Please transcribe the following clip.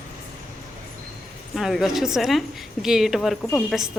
అదిగో చూసారా, గేట్ వరకు పంపిస్తారు.